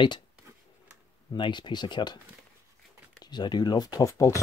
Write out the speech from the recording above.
Nice piece of kit. Jeez, I do love Toughbuilts.